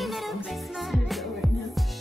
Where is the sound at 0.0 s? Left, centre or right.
Centre.